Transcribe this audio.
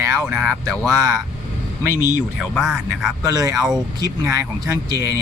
แล้วนะครับ แต่ว่า ไม่มีอยู่แถวบ้านนะครับ ก็เลยเอาคลิปงานของช่างเจ